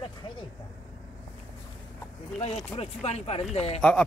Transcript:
타야 되겠다. 내 생각에 주로 출발하는 게 빠른데.